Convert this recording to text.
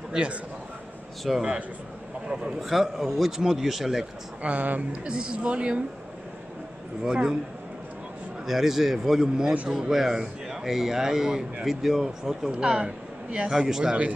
Yes. So, which mode you select? This is volume. Volume. There is a volume mode where AI, video, photo, where? Yes. How you start?